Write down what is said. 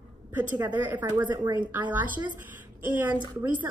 Put together if I wasn't wearing eyelashes. And recently